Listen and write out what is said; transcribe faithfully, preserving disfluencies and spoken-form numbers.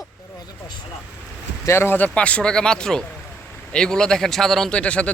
তেরো হাজার পাঁচশো টাকা মাত্র। এইগুলো দেখেন, সাধারণত এটার সাথে।